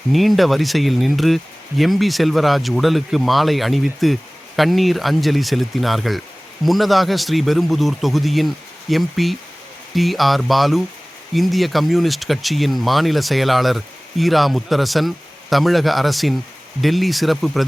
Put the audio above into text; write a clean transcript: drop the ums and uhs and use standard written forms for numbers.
நீண்ட வரிசையில் நின்று எம்பி செல்வராஜ் உடலுக்கு மாலை அணிவித்து கண்ணீர் அஞ்சலி செலுத்தினார்கள். முன்னதாக ஸ்ரீபெரும்புதூர் தொகுதியின் MP TR Balu, இந்திய கம்யூனிஸ்ட் கட்சியின் மாநில செயலாளர் இரா முத்தரசன், தமிழக அரசின் டெல்லி சிறப்பு.